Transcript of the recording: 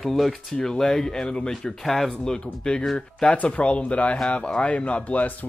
Look to your leg, and it'll make your calves look bigger. That's a problem that I have. I am not blessed.